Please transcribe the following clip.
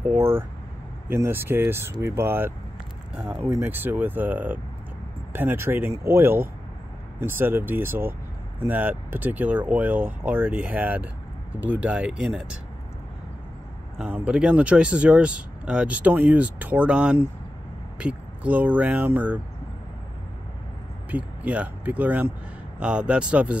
Or in this case, we mixed it with a penetrating oil instead of diesel, and that particular oil already had the blue dye in it. But again, the choice is yours. Just don't use Tordon, Picloram, or Picloram. That stuff is